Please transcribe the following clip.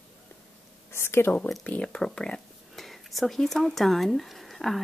Skittle would be appropriate. So he's all done.